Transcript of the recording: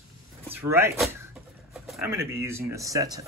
That's right. I'm going to be using a set